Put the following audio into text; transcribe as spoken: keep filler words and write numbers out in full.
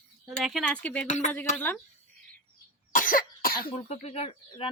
তো দেখেন আজকে বেগুন ভাজি করলাম আর ফুলকপি।